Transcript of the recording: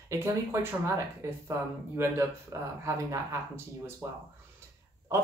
It can be quite traumatic if you end up having that happen to you as well.